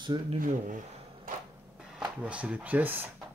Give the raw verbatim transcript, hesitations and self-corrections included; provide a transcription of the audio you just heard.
Ce numéro, tu vois, c'est les pièces.